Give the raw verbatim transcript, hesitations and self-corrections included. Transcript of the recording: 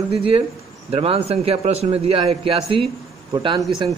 दीजिए। द्रव्यमान संख्या प्रश्न में दिया है इक्यासी, प्रोटॉन की संख्या।